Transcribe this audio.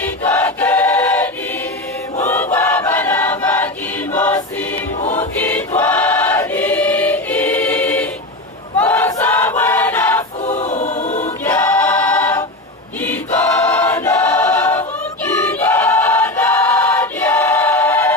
Twakedi mu bwabana va kimosi mu kintwadi. Bonso bwena fu kia dikondo, dikondo.